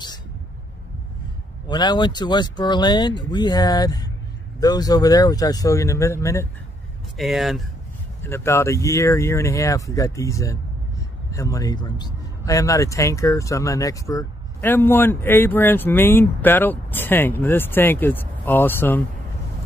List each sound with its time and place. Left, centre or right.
1.7 s speech: centre
7.2 s speech: centre
8.2 s speech: centre